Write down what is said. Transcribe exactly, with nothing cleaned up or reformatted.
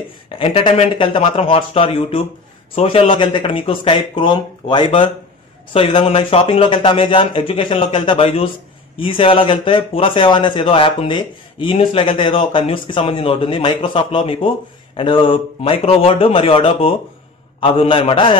ఎంటర్టైన్మెంట్కి వెళ్తే మాత్రం Hotstar, YouTube. సోషల్లోకి వెళ్తే ఇక్కడ మీకు Skype, chrome, Viber, so ఈ విధంగా ఉన్నాయి. షాపింగ్ లోకి వెళ్తే అమెజాన్, ఎడ్యుకేషన్ లోకి వెళ్తే బైజూస్, ఈ సేవలోకి వెళ్తే పుర సేవ అనేసి ఏదో యాప్ ఉంది. ఈ న్యూస్ లోకి వెళ్తే ఏదో ఒక న్యూస్ కి సంబంధించింది ఒకటి ఉంది. మైక్రోసాఫ్ట్ లో మీకు and micro word మరియు అడోబ్ అవి ఉన్నాయన్నమాట.